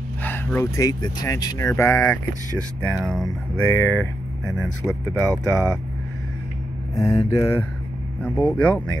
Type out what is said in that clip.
Rotate the tensioner back, it's just down there, and then slip the belt off and unbolt the alternator.